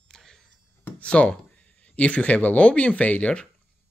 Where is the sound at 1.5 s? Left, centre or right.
Left.